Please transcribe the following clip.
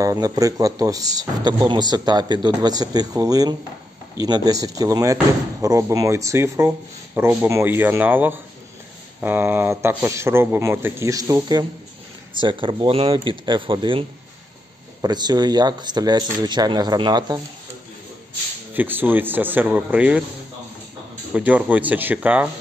Наприклад, ось в такому сетапі до 20 хвилин і на 10 кілометрів робимо і цифру, робимо і аналог. Також робимо такі штуки. Це карбоновий під F1. Працює як? Вставляється звичайна граната, фіксується сервопривід, видьоргується чека.